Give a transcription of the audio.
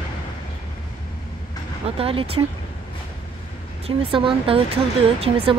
Adaletin kimi zaman dağıtıldığı, kimi zaman